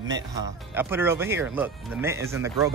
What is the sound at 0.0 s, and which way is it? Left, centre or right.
Speech, centre.